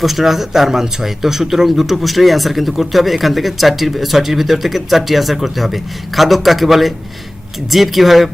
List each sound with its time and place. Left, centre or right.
0.0 s speech: centre